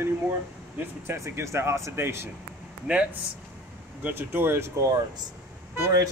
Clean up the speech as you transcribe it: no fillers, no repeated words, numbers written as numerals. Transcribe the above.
Anymore. This protects against that oxidation. Next, you got your door edge guards. Door edge.